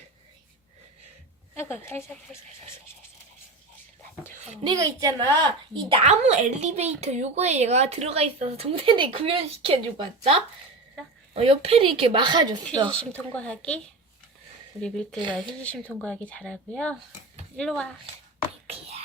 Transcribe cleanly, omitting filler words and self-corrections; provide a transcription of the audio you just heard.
아이고, 살살 살살 살살 살살 살살. 내가 있잖아. 이 나무 엘리베이터 요거에 얘가 들어가 있어서 동생들 구현시켜주고 왔다. 어, 옆에를 이렇게 막아줬어. 휴지심 통과하기. 우리 밀크가 휴지심 통과하기 잘하고요. 일로 와. 밀크야.